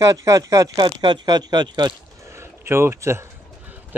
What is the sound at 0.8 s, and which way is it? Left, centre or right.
Speech, right.